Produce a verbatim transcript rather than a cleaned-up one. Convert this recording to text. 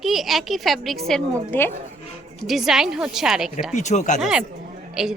কি একই ফ্যাব্রিক্সের মধ্যে ডিজাইন হচ্ছে আরেকটা। পিছেও কাজ। হ্যাঁ, এই যে।